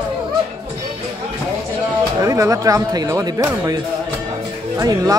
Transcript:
Ril a la ṭam thei lo a ni ber mai. A in lam.